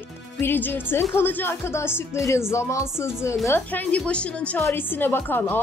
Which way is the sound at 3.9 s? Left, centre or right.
Centre.